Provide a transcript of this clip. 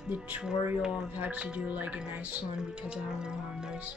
tutorial of how to do like a nice one because I don't know how a nice